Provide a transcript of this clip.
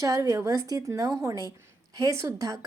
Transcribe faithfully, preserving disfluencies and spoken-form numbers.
व्यवस्थित न होणे हे सुद्धा.